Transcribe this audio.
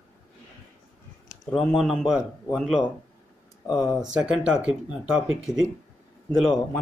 Roman number 1లో second topic ఇది. ఇందులో.